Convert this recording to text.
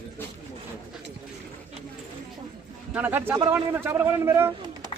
నాన్న గట్టి చప్పట్లు కొట్టండి మీరు, చప్పట్లు కొట్టండి మీరు.